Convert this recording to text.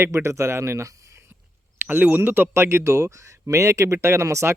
ಬಿಟ್ಟಿರ್ತಾರೆ ಆನೆನ. ಅಲ್ಲಿ ಒಂದು ತಪ್ಪಾಗಿದ್ದು, ಮೇಯಕ್ಕೆ ಬಿಟ್ಟಾಗ ನಮ್ಮ.